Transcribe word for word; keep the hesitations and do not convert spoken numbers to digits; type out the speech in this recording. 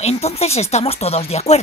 Entonces estamos todos de acuerdo.